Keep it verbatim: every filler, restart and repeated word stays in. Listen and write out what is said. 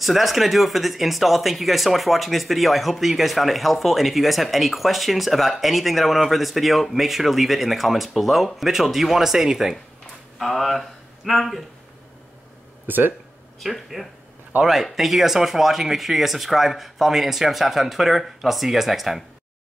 So that's gonna do it for this install. Thank you guys so much for watching this video. I hope that you guys found it helpful, and if you guys have any questions about anything that I went over in this video, make sure to leave it in the comments below. Mitchell, do you wanna say anything? Uh, no, I'm good. That's it? Sure, yeah. All right, thank you guys so much for watching. Make sure you guys subscribe, follow me on Instagram, Snapchat, and Twitter, and I'll see you guys next time.